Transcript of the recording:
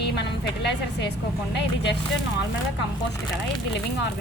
మనం ఫెర్టిలైజర్స్ వేసుకోకుండా ఇది జస్ట్ నార్మల్గా కంపోస్ట్ కదా, ఇది లివింగ్.